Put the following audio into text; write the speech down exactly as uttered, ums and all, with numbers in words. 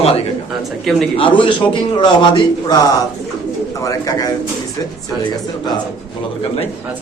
মাদি কাকা। আচ্ছা, কেমনি কি? আর ওই যে শৌখিন ওরা মাদি, ওরা আমার এক কাকা দিছে, চলে গেছে, ওটা বলা দরকার নাই। আচ্ছা।